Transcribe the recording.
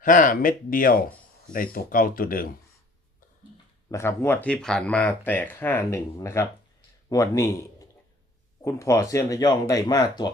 5เม็ดเดียวได้ตัวเก่าตัวเดิม นะครับ งวดที่ผ่านมาแตก51นะครับ งวดนี้ คุณพ่อเซียนระยองได้มาตัว